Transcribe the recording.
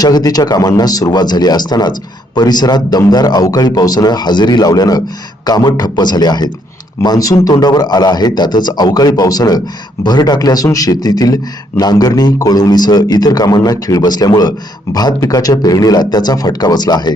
मशागतीच्या कामांना सुरुवात झाली असतानाच परिसरात दमदार अवकाळी पावसानं हजेरी लावल्यानं कामं ठप्प झाली आहेत. मान्सून तोंडावर आला आहे, त्यातच अवकाळी पावसानं भर टाकले असून शेतीतील नांगरणी, कोळवणीसह इतर कामांना खीळ बसल्यामुळं भात पिकाच्या पेरणीला त्याचा फटका बसला आहे.